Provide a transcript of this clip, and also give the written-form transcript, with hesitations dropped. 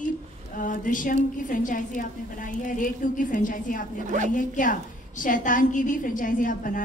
दृश्यम की फ्रेंचाइजी आपने बनाई है, रेड 2 की फ्रेंचाइजी आपने बनाई है, क्या शैतान की भी फ्रेंचाइजी आप बना?